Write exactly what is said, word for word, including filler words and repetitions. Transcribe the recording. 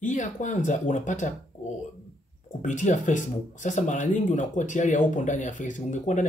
Hii ya kwanza unapata kupitia Facebook. Sasa mara nyingi unakuwa tayari haupo ndani ya Facebook. Ungekuwa ndani.